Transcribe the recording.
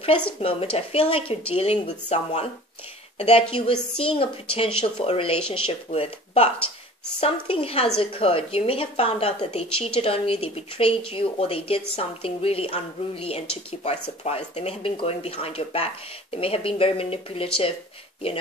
Present moment, I feel like you're dealing with someone that you were seeing a potential for a relationship with, but something has occurred. You may have found out that they cheated on you, they betrayed you, or they did something really unruly and took you by surprise. They may have been going behind your back. They may have been very manipulative.